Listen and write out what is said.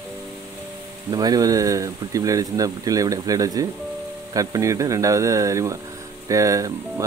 இந்த மாதிரி ஒரு புட்டி பிளேடு, சின்ன புட்டி பிளேடு வச்சு கட் பண்ணிக்கிட்டு ரெண்டாவது.